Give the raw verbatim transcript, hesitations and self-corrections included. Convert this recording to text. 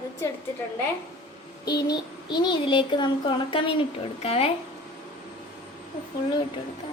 ചതച്ചെടുത്തിട്ടുണ്ട്. ഇനി ഇനി ഇതിലേക്ക് നമുക്ക് ഉണക്കമീൻ ഇട്ട് കൊടുക്കാവേ. ഫുള്ള് ഇട്ട് കൊടുക്കാം.